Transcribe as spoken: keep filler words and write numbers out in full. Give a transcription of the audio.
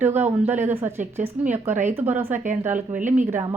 ఉందో లేదో sir check చేసుకుని మీ యొక్క రైతు భరోసా కేంద్రాలకు వెళ్ళి మీ గ్రామ.